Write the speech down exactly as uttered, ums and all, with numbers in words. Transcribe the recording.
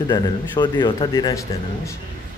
Denilmiş. O diyota direnç denilmiş.